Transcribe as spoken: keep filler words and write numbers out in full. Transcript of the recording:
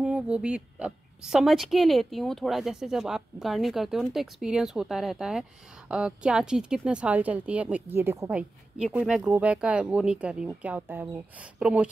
हूँ वो भी अब समझ के लेती हूँ थोड़ा। जैसे जब आप गार्डनिंग करते हो ना तो एक्सपीरियंस होता रहता है, आ, क्या चीज़ कितने साल चलती है। ये देखो भाई, ये कोई मैं ग्रो बैग का वो नहीं कर रही हूँ, क्या होता है वो प्रमोशन।